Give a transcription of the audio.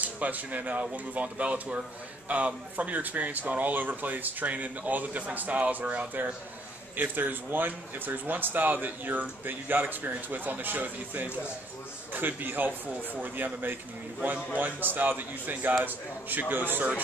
Question, and we'll move on to Bellator. From your experience going all over the place, training all the different styles that are out there, if there's one style that you got experience with on the show that you think could be helpful for the MMA community, one style that you think guys should go search.